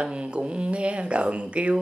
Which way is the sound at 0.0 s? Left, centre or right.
Right.